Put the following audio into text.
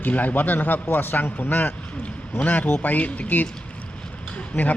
กินหลายวันแล้วนะครับ เพราะว่าสั่งหัวหน้า หัวหน้าโทรไปตะกี้ นี่ครับ